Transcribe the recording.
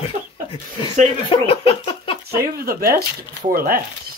Save it for last. Save the best for last.